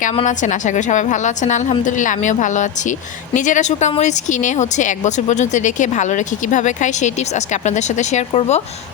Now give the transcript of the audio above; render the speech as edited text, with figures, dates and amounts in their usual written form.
কেমন আছেন? আশা করি সবাই ভালো আছেন। আলহামদুলিল্লাহ আমিও ভালো আছি। নিজেরা শুকনো মরিচ কিনে হচ্ছে এক বছর পর্যন্ত রেখে ভালো রেখে কিভাবে খাই সেই টিপস আজকে আপনাদের সাথে শেয়ার করব।